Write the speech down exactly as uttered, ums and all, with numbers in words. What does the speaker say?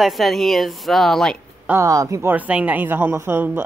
I said, he is, uh, like, uh, people are saying that he's a homophobe.